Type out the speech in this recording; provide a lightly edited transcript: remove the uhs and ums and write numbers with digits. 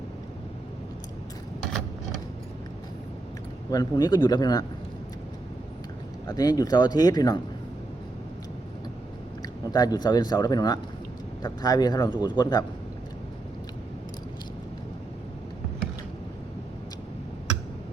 วันพรุ่งนี้ก็หยุดแล้วพี่น้องนะ อาทิตย์นี้หยุดเสาร์อาทิตย์พี่น้อง หลวงตาหยุดเสาร์เว้นเสาร์แล้วพี่น้องนะ ทักทายพี่ท่านสุขุทุกคนครับ